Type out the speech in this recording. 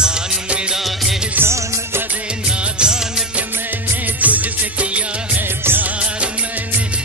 मान मेरा एहसान अरे नादान के मैंने तुझसे किया है प्यार मैंने।